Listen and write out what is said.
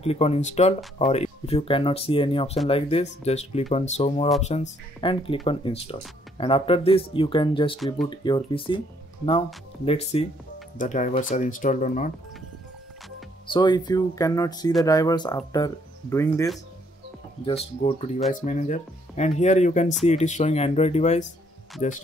Click on install, or if you cannot see any option like this, just click on show more options and click on install. And after this you can just reboot your PC. Now let's see the drivers are installed or not. So if you cannot see the drivers after doing this, just go to device manager, and here you can see it is showing Android device. Just